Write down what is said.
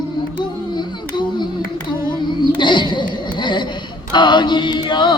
둥둥둥 둥 아기야.